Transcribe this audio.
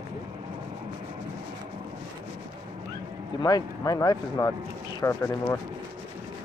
Dude, my knife is not sharp anymore.